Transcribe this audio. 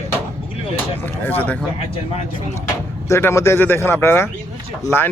এই যে দেখুন, তো এটার মধ্যে এই যে দেখুন আপনারা লাইন।